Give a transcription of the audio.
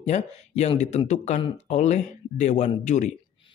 Ya, yang ditentukan oleh dewan juri.